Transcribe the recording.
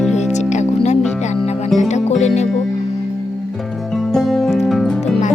হয়েছে। এখন আমি রান্না বান্নাটা করে নেব। তো।